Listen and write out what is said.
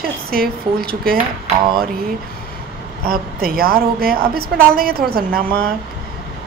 से फूल चुके हैं और ये अब तैयार हो गए। अब इसमें डाल देंगे थोड़ा सा नमक।